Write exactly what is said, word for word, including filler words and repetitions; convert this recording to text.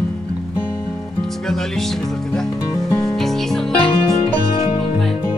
У тебя наличными только, да? Если есть онлайн, онлайн.